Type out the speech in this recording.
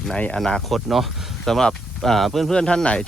ในอนาคตเนาะสำหรับ เพื่อนๆท่านไหน